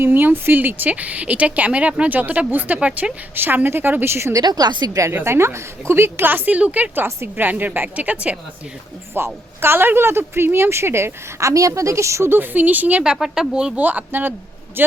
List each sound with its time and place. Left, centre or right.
0.0 s speech: right
4.4 s a woman's voice: right
5.1 s speech: right; by 8.4 s centre
9.1 s speech: right
13.1 s speech: centre
13.8 s speech: right